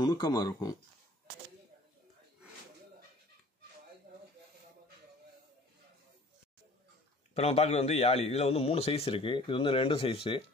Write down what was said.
நுணுக்கமாக இருக்கும். இப்போ நம்ம பார்க்குறது வந்து யாழி. இதில் வந்து 3 சைஸ் இருக்குது. இது வந்து 2 சைஸு.